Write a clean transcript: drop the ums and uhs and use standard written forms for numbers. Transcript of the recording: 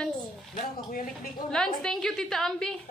Lance, thank you, Tita Ambi.